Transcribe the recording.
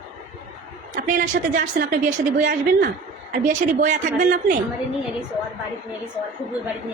আপনি এনার সাথে যে আসছেন, আপনি বিয়ের সাথে বয়ে আসবেন না? আর বিয়ের সাথে বয়া থাকবেন না আপনি? আমারে নিয়ে গেছে, ওর বাড়িতে নিয়ে গেছে, ওর ফুফুর বাড়িতে।